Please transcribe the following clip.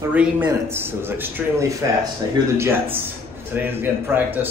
3 minutes. It was extremely fast. I hear the jets. Today is getting practice.